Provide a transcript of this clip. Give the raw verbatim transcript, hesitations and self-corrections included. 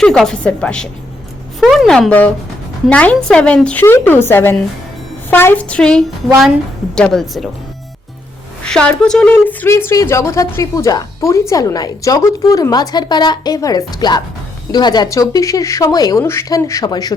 অফিসের পাশে। Phone number nine seven three two seven five three one double zero. সার্বজনীন শ্রী শ্রী জগদ্ধাত্রী পূজা, পরিচালনায় জগৎপুর মাঝারপাড়া এভারেস্ট ক্লাব। দু হাজার চব্বিশের সময়ে অনুষ্ঠান সময়সূচি।